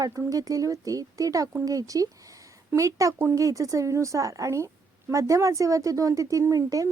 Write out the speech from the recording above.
वाटून घेतलेली होती ती टाकून घ्यायची. मीठ टाकून घ्यायचं चवीनुसार आणि मध्यम आचेवरती 2 ते 3 मिनिटे.